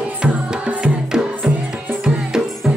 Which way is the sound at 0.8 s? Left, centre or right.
Centre.